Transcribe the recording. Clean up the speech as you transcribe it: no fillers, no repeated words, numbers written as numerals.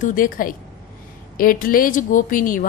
દેખાય. એટલે જ ગોપીની.